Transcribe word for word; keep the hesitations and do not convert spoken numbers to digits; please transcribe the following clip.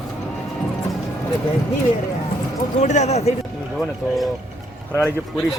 તમે જુઓ ને તો ફરાળી જે પૂરી છે.